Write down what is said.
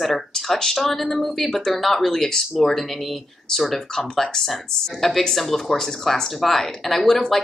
That are touched on in the movie, but they're not really explored in any sort of complex sense. A big symbol, of course, is class divide. And I would have liked